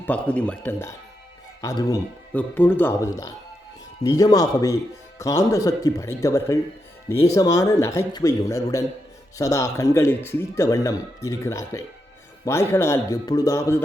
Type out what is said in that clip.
பகுதி மட்டும்தான். அதுவும் எப்பொழுதாவது தான். நிஜமாகவே காந்த சக்தி படைத்தவர்கள் நேசமான நகைச்சுவை உணர்வுடன் சதா கண்களில் சிரித்த வண்ணம் இருக்கிறார்கள். வாய்களால் எப்பொழுதாவது.